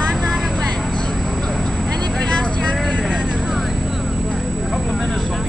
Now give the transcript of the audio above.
I'm not a wench. And if you ask Jackie, I'm not a wench. A couple of minutes on.